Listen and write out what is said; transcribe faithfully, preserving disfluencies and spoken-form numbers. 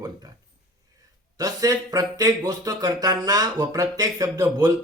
बोलतात. तसेच प्रत्येक गोष्ट करताना व प्रत्येक शब्द बोल.